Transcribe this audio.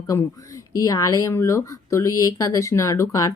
ఈ ఆలయంలో తొలి ఏకాదశి నాడు.